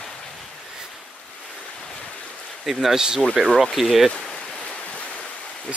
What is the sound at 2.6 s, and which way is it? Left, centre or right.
Speech, centre.